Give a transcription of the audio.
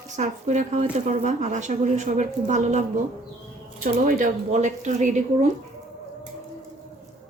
Serve করে খাওয়াতে পারবা, আর আশা করি সবার খুব ভালো লাগবো। চলো এটা বল একটা রেডি করুন।